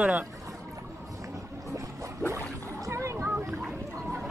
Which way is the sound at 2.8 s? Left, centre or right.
Right.